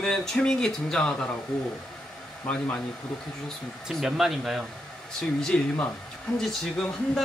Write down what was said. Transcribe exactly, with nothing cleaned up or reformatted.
최민기 등장하다라고 많이 많이 구독해 주셨으면 좋겠어요. 지금 몇 만인가요? 지금 이제 일만. 한지 지금 한 달.